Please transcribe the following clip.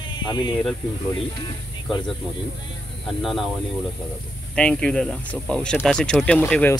आम्ही नेरळ पिंपळोली कर्जतमधून अण्णा नावाने ओळखला जातो. Thank you दादा. सो पाहू शकता, असे छोटे मोठे व्यवसाय.